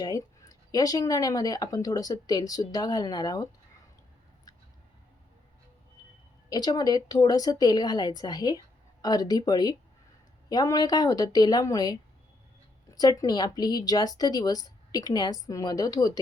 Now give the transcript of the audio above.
आहेत. या शेंगदाण्यामध्ये आपण थोडंसं तेलसुद्धा घालणार आहोत. याच्यामध्ये थोडंसं तेल घालायचं आहे, अर्धी पळी. यामुळे काय होतं, तेलामुळे चटणी आपली ही जास्त दिवस टिकण्यास मदत होते.